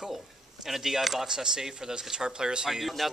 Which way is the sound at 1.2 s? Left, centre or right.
Centre.